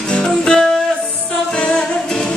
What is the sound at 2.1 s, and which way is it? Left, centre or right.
Music, centre.